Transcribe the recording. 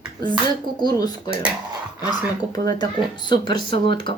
З кукурузкою. Ось ми купили таку супер солодку.